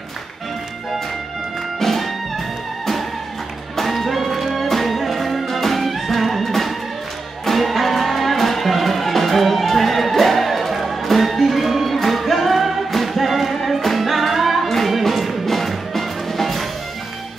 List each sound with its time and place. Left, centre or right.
1.8 s music: centre